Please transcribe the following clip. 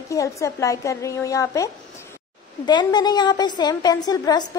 की हेल्प से अप्लाई कर रही हूँ यहाँ पे। Then मैंने यहाँ पे same pencil brush पे।